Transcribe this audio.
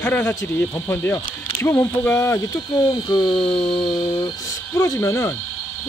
8147이 범퍼인데요. 기본 범퍼가 이게 조금 부러지면은.